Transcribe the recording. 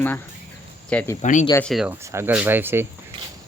ત્યાંથી ભણી ગયા છે. જો સાગરભાઈ છે.